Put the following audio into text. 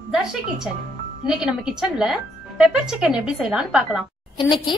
Darshi kitchen. இன்னைக்கு நம்ம கிச்சன்ல பெப்பர் சிக்கன் எப்படி செய்யலாம்னு பார்க்கலாம். இன்னைக்கு